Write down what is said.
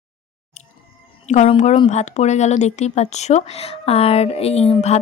গরম গরম ভাত পড়ে গেল, দেখতেই পাচ্ছ। আর এই ভাত।